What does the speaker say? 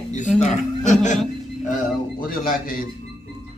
You start. Would you like it?